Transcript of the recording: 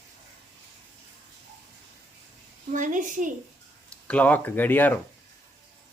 మనిషి. క్లాక్, గడియారం.